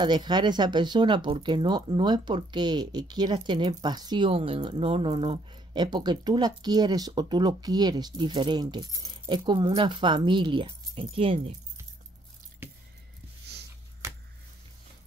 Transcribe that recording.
Dejar a esa persona porque no es porque quieras tener pasión, no, no, no. Es porque tú la quieres o tú lo quieres diferente. Es como una familia, ¿entiendes?